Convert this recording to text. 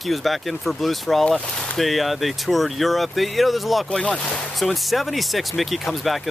He was back in for Blues for Allah. They toured Europe. You know, there's a lot going on. So in '76, Mickey comes back.